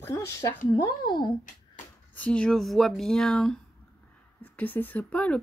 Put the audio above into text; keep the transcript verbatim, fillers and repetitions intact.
Prince Charmant. Si je vois bien. Est-ce que ce serait pas le